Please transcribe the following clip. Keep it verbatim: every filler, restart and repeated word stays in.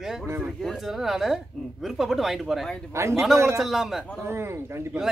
பிடிச்சதுனால நான் விருப்பப்பட்டு வாங்கிட்டு போறேன். மன உளைச்சல் இல்லாம. ம், கண்டிப்பா.